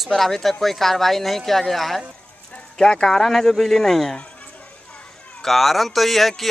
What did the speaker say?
इस पर अभी तक कोई कार्रवाई नहीं किया गया है। क्या कारण है जो बिजली नहीं है? कारण तो ये है कि।